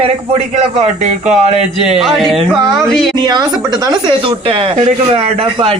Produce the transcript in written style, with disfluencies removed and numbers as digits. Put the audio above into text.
எனக்கு பிடிக்கல பாட்டி காலேஜ். அடி பாவி, நீ ஆசைப்பட்டு தானே சேர்த்து விட்டேன். எனக்கு வேண்டாம் பாட்டி.